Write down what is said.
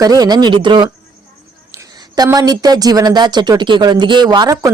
ಕರೆಯನ್ನು ನೀಡಿದರು. ತಮ್ಮ ನಿತ್ಯ ಜೀವನದ ಚಟುವಟಿಕೆಗಳೊಂದಿಗೆ ವಾರಕ್ಕೊಂದು.